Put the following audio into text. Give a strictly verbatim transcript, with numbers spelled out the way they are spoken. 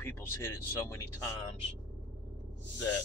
People's hit it so many times that.